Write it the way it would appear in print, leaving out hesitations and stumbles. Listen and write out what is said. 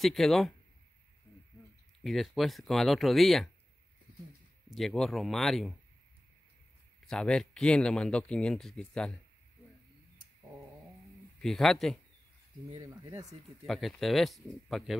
Así quedó. Y después, con el otro día, llegó Romario. Saber quién le mandó 500 quetzales. Fíjate. Y mire, imagínese que para que te ves, para que